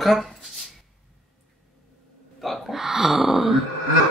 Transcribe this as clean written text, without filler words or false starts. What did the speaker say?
Tako.